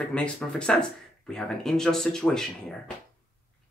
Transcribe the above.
Makes perfect sense. We have an unjust situation here.